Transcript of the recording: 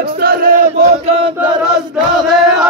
Sare bokan taraz dağe.